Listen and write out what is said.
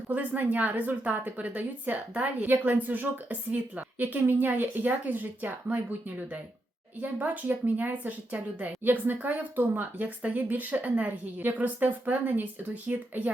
Коли знання, результати передаються далі як ланцюжок світла, яке міняє якість життя, майбутнє людей. Я бачу, як міняється життя людей, як зникає втома, як стає більше енергії, як росте впевненість, дохід.